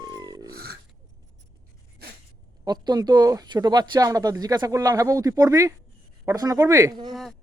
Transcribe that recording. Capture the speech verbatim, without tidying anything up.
অত্যন্ত ছোট বাচ্চা, আমরা তাদের জিজ্ঞাসা করলাম, হ্যাঁ বাবু, তুই পড়বি, পড়াশোনা করবি?